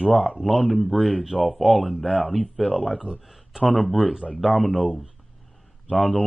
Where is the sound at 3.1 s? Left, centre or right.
Centre.